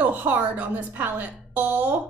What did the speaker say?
Go hard on this palette all